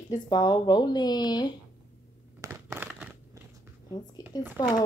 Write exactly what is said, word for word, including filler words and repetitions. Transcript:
This ball rolling. Let's get this ball.